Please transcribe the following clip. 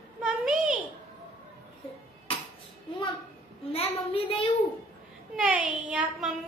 Mummy. मैं mummy नहीं हूँ। नहीं, आप मम्मी।